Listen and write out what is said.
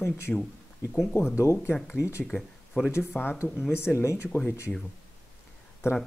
Infantil e concordou que a crítica fora de fato um excelente corretivo.